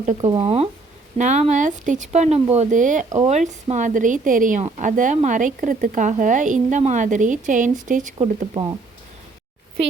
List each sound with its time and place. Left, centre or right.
0.0 s a woman's voice: right